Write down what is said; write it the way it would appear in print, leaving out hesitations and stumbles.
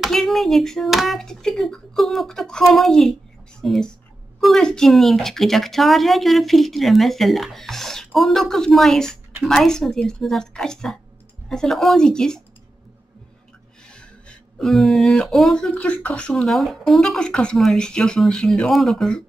Girmeyeceksiniz. myactivefigure.google.com'a gireceksiniz. Google etkinliğim çıkacak. Tarihe göre filtre mesela. 19 Mayıs. Mayıs mı diyorsunuz artık kaçsa? Mesela 18. 18 Kasım'dan 19 Kasım'a istiyorsunuz şimdi 19.